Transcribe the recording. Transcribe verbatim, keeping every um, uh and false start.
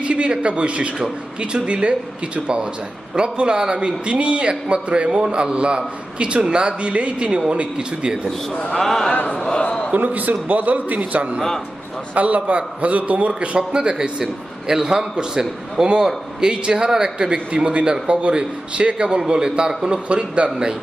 পৃথিবীর একটা বৈশিষ্ট্য, কিছু দিলে কিছু পাওয়া যায়। রব্বুল আলামিন তিনি একমাত্র এমন আল্লাহ, কিছু না দিলেই তিনি অনেক কিছু দিয়ে দেন, কোনো কিছুর বদল তিনি চান না। আল্লাহ পাক হযরত ওমরকে স্বপ্নে দেখাইছেন, এলহাম করছেন, ওমর এই চেহারার একটা ব্যক্তি মদিনার কবরে, সে কেবল বলে তার কোনো খরিদ্দার নাই।